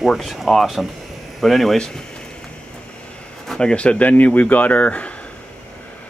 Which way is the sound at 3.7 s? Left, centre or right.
Centre.